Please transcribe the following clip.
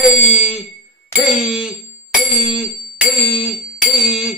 Hey, hey, hey, hey, hey.